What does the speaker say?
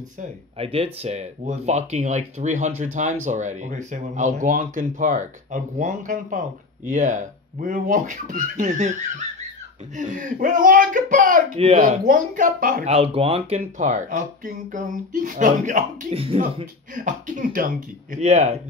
Say. I did say it. What? Fucking like 300 times already. Okay, say one more time. Algonquin Park. Algonquin Park. Yeah. We're Algonquin Park. We're Algonquin Park. Yeah. Algonquin Park. Algonquin Park. Algonquin Donkey. Algonquin Donkey. Algonquin Donkey. Yeah.